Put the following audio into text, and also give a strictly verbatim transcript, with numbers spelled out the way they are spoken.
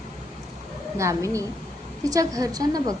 दामिनी तिच्या घरच्यांना बघते.